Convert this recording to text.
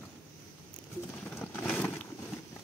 (no speech)